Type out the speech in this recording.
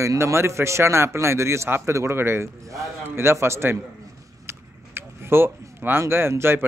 இந்த மாதிரி ஃப்ரெஷ்ஷான ஆப்பிள் நான் இது வரைக்கும் சாப்பிட்டது கூட கிடையாது. இதான் first time. So வாங்க என்ஜாய்.